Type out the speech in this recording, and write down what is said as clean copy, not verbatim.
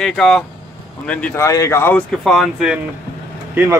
Und wenn die Dreiecke ausgefahren sind, gehen wir